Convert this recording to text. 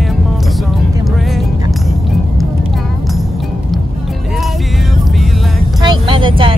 でも着いた。はい、まるちゃん。